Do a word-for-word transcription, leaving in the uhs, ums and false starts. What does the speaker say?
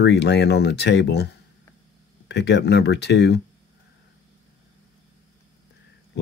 Three laying on the table. Pick up number two.